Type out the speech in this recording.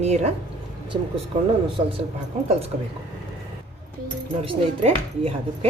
ನೀರು ಚಿಮ್ಕಿಸ್ಕೊಂಡು ಒಂದು ಸ್ವಲ್ಪ ಸ್ವಲ್ಪ ಹಾಕ್ಕೊಂಡು ಕಲಿಸ್ಕೋಬೇಕು. ನೋಡಿ ಸ್ನೇಹಿತರೆ, ಈ ಹದಕ್ಕೆ.